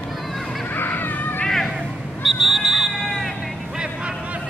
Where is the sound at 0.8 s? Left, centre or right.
Left.